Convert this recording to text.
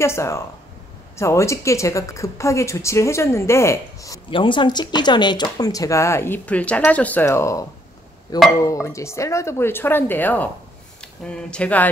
생겼어요. 그래서 어저께 제가 급하게 조치를 해줬는데 영상 찍기 전에 조금 제가 잎을 잘라줬어요. 요거 이제 샐러드볼 철화인데요. 제가